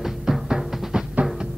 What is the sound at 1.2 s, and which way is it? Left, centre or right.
Music, right.